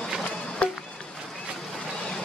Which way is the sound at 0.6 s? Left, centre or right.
Left.